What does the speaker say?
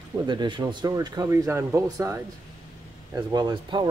With additional storage cubbies on both sides, as well as power.